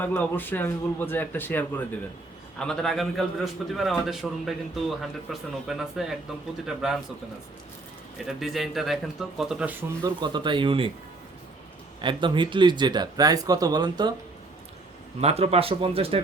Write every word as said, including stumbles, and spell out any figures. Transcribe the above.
লাগলে অবশ্যই আমি বলবো যে একটা শেয়ার করে দেবেন। আমাদের আগামীকাল বৃহস্পতিবার আমাদের শোরুমটা কিন্তু hundred percent open আছে, একদম প্রতিটা ব্রাঞ্চ ওপেন আছে। এটা ডিজাইনটা দেখেন তো কতটা সুন্দর, কতটা ইউনিক, একদম হিটলিস্ট যেটা। প্রাইস কত বলেন তো? মাত্র পাঁচশো পঞ্চাশ টাকা।